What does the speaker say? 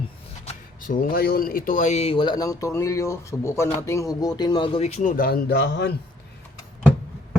So ngayon ito ay wala nang tornilyo. Subukan nating hugutin mga gawiks, no, dahan-dahan.